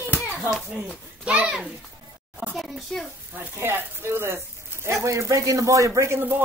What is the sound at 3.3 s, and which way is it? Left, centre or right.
Speech, right.